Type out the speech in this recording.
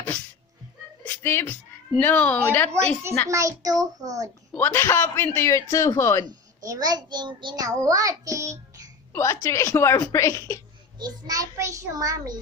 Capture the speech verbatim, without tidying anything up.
Steps? No, that And what is is not. my tuhod? What happened to your tuhod? It was thinking of what What trick? War break? It's my precious mommy.